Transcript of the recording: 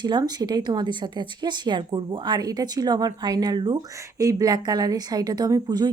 ছিলাম, সেটাই তোমাদের সাথে আজকে শেয়ার করব। আর এটা ছিল আমার ফাইনাল লুক। এই ব্ল্যাক কালারের শাড়িটা তো আমি পুজোয়।